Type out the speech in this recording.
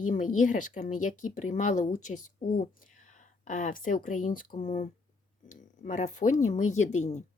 Іграшками, які приймали участь у всеукраїнському марафоні "Ми єдині".